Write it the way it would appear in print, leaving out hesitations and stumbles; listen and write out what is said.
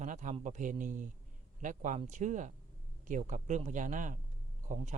ฒนธรรมประเพณี และความเชื่อเกี่ยวกับเรื่องพญานาคของชาว